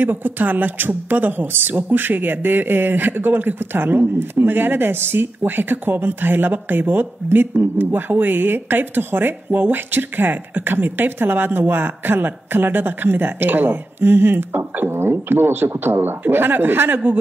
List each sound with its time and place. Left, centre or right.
0.0 s speech: right
15.7 s speech: right
16.0 s speech: right